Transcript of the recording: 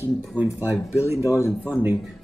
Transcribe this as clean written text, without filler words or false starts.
$15.5 billion in funding.